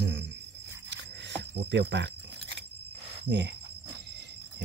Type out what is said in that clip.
โอ้ เปรี้ยวปาก นี่